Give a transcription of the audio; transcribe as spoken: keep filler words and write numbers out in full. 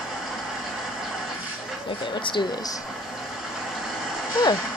Okay, let's do this. Huh.